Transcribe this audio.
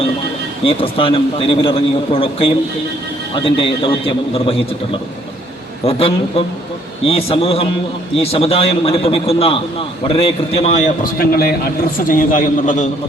ഈ പ്രസ്ഥാനം തെരുവിലിറങ്ങിയപ്പോഴൊക്കെയും അതിന്റെ ദൗത്യം നിർവഹിച്ചിട്ടുള്ളത്. ഒപ്പം ഈ സമൂഹം, ഈ സമുദായം അനുഭവിക്കുന്ന വളരെ കൃത്യമായ പ്രശ്നങ്ങളെ അഡ്രസ്സ് ചെയ്യുക എന്നുള്ളത്.